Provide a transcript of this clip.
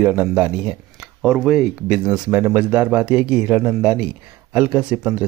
हीरानंदानी है और वह एक बिजनेसमैन है। मजेदार बात यह है कि हीरानंदानी अलका से 15